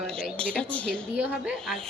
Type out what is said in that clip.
যায়, যেটা খুব হেলদিও হবে আর।